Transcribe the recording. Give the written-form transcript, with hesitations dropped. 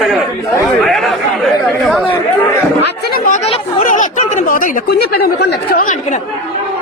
അച്ഛനും ബോധമില്ല, കൂടെയുള്ള ഒറ്റ ബോധമില്ല. കുഞ്ഞിപ്പെണ്ണ മുമ്പിൽ കൊണ്ട് ഷോ കാണിക്കണം.